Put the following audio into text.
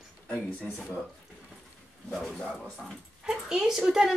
Egész éjszaka be volt zárva a szám. Hát és utána.